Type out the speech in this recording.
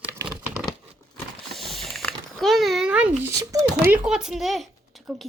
그거는 한 20분 걸릴 것 같은데. 잠깐.